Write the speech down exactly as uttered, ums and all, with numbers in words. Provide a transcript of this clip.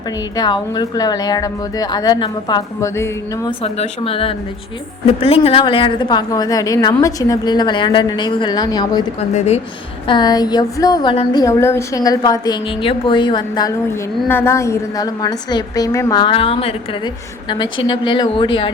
பண்ணிக்கிட்டு அவங்களுக்குள்ள விளையாடும் போது அதை நம்ம பார்க்கும்போது இன்னமும் சந்தோஷமாக தான் இருந்துச்சு. இந்த பிள்ளைங்கள்லாம் விளையாடுறத பார்க்கும்போது அப்படியே நம்ம சின்ன பிள்ளையில விளையாண்ட நினைவுகள்லாம் ஞாபகத்துக்கு வந்தது. எவ்வளோ வளர்ந்து எவ்வளோ விஷயங்கள் பார்த்து எங்கெங்கேயோ போய் வந்தாலும் என்ன தான் இருந்தாலும் மனசில் எப்பயுமே மாறாமல் இருக்கிறது நம்ம சின்ன பிள்ளையில ஓடி ஆடி.